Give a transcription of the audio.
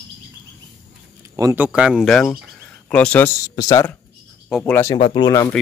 Untuk kandang close house besar populasi 46.000.